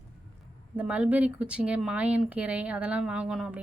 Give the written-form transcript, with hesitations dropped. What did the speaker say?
இந்த மல்பெரி குச்சிங்க, மாயன் கீரை அதெல்லாம் வாங்கணும்.